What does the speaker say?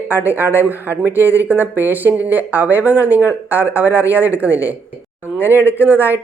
Admit ചെയ്തിരിക്കുന്ന പേഷ്യൻറ്റിൻ്റെ അവയവങ്ങൾ നിങ്ങൾ അവരറിയാതെ എടുക്കുന്നില്ലേ? അങ്ങനെ എടുക്കുന്നതായിട്ട്.